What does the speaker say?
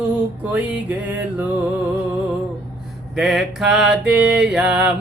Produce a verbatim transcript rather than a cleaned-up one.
কই গেল, দেখা দেয়া।